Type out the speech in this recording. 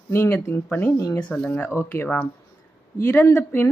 நீங்கள் திங்க் பண்ணி நீங்கள் சொல்லுங்கள், ஓகேவா? இறந்த பின்.